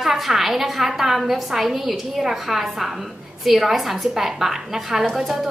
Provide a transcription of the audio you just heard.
ราคาขายนะคะตามเว็บไซต์เนี่ยอยู่ที่ราคา 438 บาทนะคะ แล้วก็เจ้าตัว